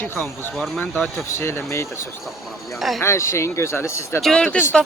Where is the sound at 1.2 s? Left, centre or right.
Left.